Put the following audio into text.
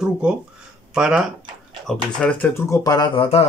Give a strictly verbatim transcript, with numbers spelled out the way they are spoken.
Truco para, a utilizar este truco para tratar.